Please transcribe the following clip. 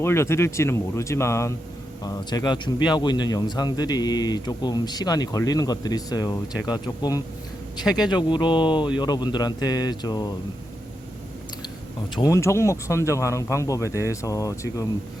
올려드릴지는 모르지만 제가 준비하고 있는 영상들이 조금 시간이 걸리는 것들이 있어요. 제가 조금 체계적으로 여러분들한테 좋은 종목 선정하는 방법에 대해서 지금